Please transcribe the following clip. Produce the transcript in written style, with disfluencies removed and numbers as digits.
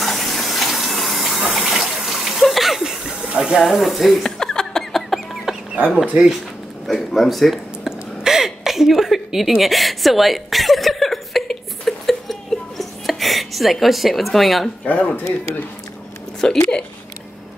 I can't, I have no taste. I have no taste. Like, I'm sick. You were eating it. So what? Look at her face. She's like, oh shit, what's going on? I have no taste, really. So eat it.